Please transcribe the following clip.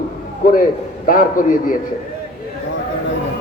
করে দাঁড় করিয়ে দিয়েছে।